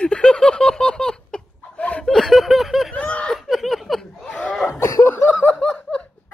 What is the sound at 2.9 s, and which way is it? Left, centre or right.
Speech, left.